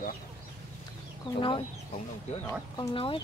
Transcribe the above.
Con nói. Thùng đâu chứa nổi. Con nói.